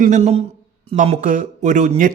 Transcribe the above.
നിന്നും നമുക്ക് ഒരു.